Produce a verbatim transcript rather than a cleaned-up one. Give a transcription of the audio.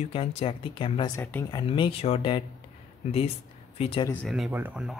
You can check the camera setting and make sure that this feature is enabled or not.